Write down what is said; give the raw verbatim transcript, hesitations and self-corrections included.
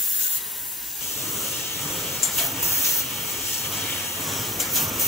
(no speech)